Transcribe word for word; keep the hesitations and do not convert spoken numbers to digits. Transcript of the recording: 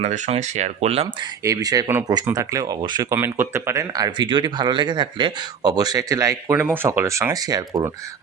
আপনাদের সঙ্গে শেয়ার করলাম। এই বিষয়ে কোনো প্রশ্ন থাকলে অবশ্যই কমেন্ট করতে পারেন। আর ভিডিওটি ভালো লেগে থাকলে অবশ্যই একটি লাইক করুন এবং সকলের সঙ্গে শেয়ার করুন।